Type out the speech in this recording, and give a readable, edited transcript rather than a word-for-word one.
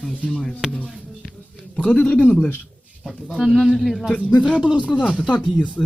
Знімаю, все добре. Поклади драбину ближче. Та не лізь. Не треба було розкладати, так її.